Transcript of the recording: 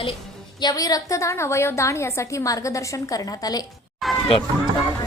यावेळी रक्तदान, अवयवदान यासाठी मार्गदर्शन करण्यात आले.